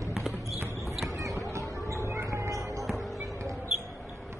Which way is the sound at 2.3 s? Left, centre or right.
Right.